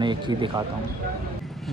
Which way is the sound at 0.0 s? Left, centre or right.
Centre.